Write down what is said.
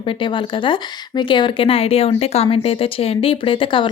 పెట్టేవాళ్ళు కదా. మీకు ఎవరికైనా ఐడియా ఉంటే కామెంట్ అయితే చేయండి. ఇప్పుడైతే కవర్.